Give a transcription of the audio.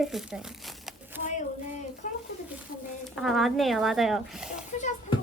수 있어요. 저희 오늘 컬러 코드 비슷한데 아, 맞네요. 맞아요. 쿨.